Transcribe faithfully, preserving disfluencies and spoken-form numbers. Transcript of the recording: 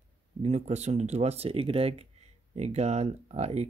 L'inéquation de droite, c'est y égale à x.